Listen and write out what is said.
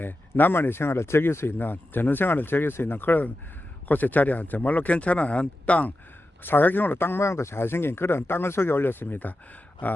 나만의 생활을 즐길 수 있는, 전원생활을 즐길 수 있는 그런 곳에 자리한 정말로 괜찮은 땅, 사각형으로 땅 모양도 잘생긴 그런 땅을 소개 올렸습니다.